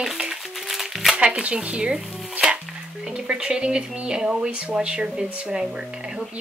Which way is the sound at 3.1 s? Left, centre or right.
Right.